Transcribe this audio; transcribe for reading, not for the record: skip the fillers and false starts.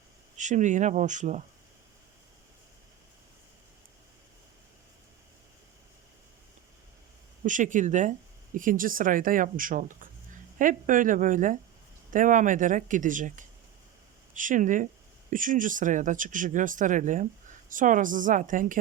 Şimdi yine boşluğa. Bu şekilde ikinci sırayı da yapmış olduk. Hep böyle böyle devam ederek gidecek. Şimdi üçüncü sıraya da çıkışı gösterelim. Sonrası zaten.